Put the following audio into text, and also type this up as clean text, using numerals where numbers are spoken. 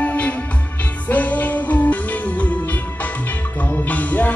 Kau.